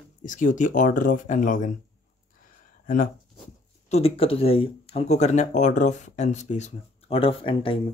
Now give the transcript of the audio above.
इसकी होती है order of n log n, है ना। तो दिक्कत हो जाएगी, हमको करना है order of N space में, order of N time में।